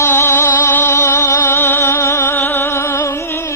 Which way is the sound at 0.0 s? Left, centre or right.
Left.